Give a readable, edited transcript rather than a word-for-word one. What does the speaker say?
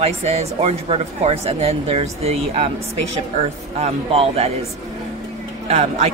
Devices, Orange Bird, of course, and then there's the Spaceship Earth ball that is.